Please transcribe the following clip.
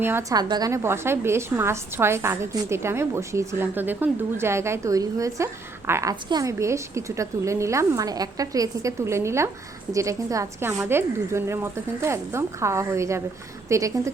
আমি আমার ছাদ বাগানে বসাই বেশ মাস 6 আগে কিন্তু এটা আমি বসিয়েছিলাম। তো দেখুন দু জায়গায় তৈরি হয়েছে। আর আজকে আমি বেশ কিছুটা তুলে নিলাম, মানে একটা ট্রে থেকে তুলে নিলাম, যেটা কিন্তু আজকে আমাদের দুজনের মতো কিন্তু একদম খাওয়া হয়ে যাবে। তো এটা কিন্তু।